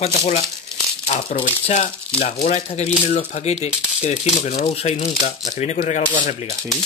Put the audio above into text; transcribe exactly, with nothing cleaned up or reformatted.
Cuantas bolas. Aprovechad las bolas estas que vienen en los paquetes, que decimos que no las usáis nunca, las que vienen con regalo con la réplica. Sí.